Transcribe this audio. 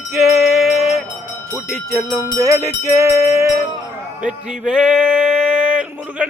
கூட்டி செல்லும் வேலுக்கு வெற்றி வேல் முருகன்.